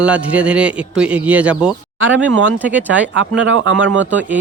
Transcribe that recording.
ধীরে ধীরে একটু এগিয়ে যাব। আর আমি মন থেকে চাই আপনারাও আমার মতো এই